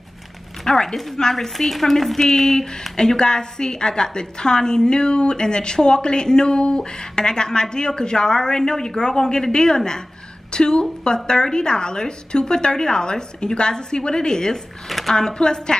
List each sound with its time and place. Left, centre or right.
0.7 s speech: centre
1.7 s speech: centre
2.1 s a woman's voice: centre
14.9 s a sound: centre
15.1 s a woman's voice: left